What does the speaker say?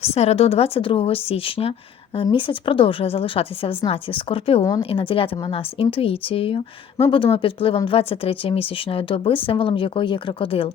В середу, 22 січня, місяць продовжує залишатися в знаці Скорпіон і наділятиме нас інтуїцією. Ми будемо під впливом 23-ї місячної доби, символом якої є крокодил.